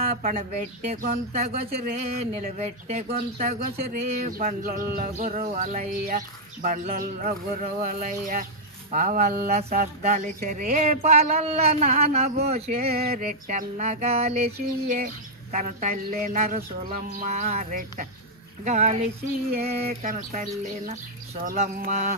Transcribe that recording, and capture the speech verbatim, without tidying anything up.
పణబెట్టి కొంత గొసిరి, నిలబెట్టి కొంత గొసిరి, బండ్లల్ల గురువలయ్య, బండ్లల్ల గురువలయ్య. పావల్ల సద్దలిసిరి, పాలల్ల నానబోసే, రెట్టన్న గాలిసియే కన తల్లి నరసులమ్మ, రెట్ట గాలిసియే కన తల్లి నరసులమ్మ.